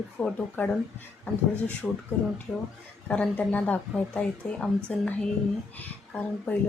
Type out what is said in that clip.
Photo काढून आणि थोडंसं शूट करून ठेव, कारण त्यांना दाखवता येते. आमचं नाही, कारण पहिलं.